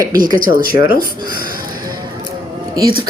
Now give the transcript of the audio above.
Hep birlikte çalışıyoruz. YouTube.